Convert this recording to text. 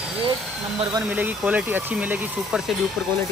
Rate number 1 मिलेगी, quality अच्छी मिलेगी, सुपर से भी ऊपर क्वालिटी।